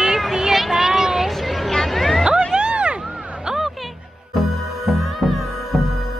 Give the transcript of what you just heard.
See you, bye. Oh yeah. Oh, okay.